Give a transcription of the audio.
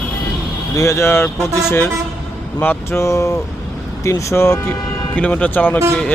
2025-এর মাত্র 300 কিলোমিটার চালানো একটি।